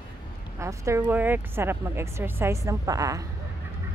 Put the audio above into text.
After work, sarap mag-exercise ng paa.